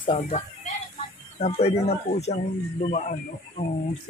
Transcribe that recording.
Kalsada na pwede na po siyang dumaan. No? Ang